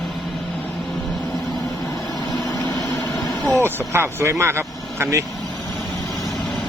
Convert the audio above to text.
โอ้ สภาพสวยมากครับ คันนี้